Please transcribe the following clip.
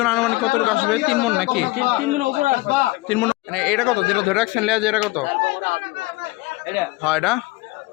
আনুমানিক কত টাকা আসবে? 3 মণ নাকি? 3 মণ উপরে আসবে। 3 মণ। মানে এটা কত যেটা ধরে রাখছেন লেজ, এটা কত? হ্যাঁ, এটা।